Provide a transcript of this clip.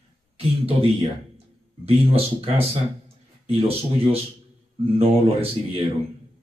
Quinto día, vino a su casa y los suyos no lo recibieron.